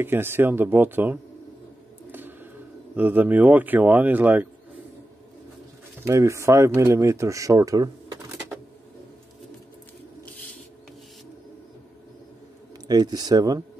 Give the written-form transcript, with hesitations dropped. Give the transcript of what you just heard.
You can see on the bottom that the Milwaukee one is like maybe 5 millimeters shorter, 87.